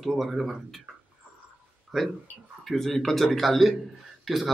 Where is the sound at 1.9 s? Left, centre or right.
Centre.